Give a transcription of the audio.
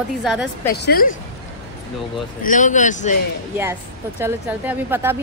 ही ज़्यादा स्पेशल लोगों से। यस, तो चलो चलते हैं। अभी पता भी।